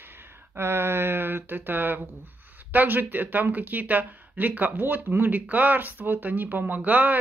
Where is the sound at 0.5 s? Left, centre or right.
Right.